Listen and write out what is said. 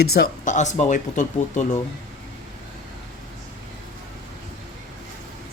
Sa taas ba way putol-putol oh.